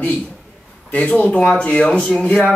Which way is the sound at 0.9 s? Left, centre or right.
Left.